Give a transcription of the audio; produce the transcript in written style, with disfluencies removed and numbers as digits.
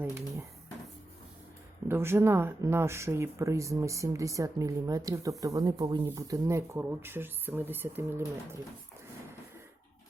Довжина нашої призми 70 мм, тобто вони повинні бути не коротше 70 мм.